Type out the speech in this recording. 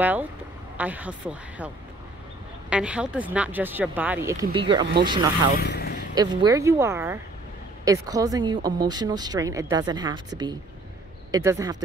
Wealth, I hustle health. And health is not just your body. It can be your emotional health. If where you are is causing you emotional strain, it doesn't have to be. It doesn't have to.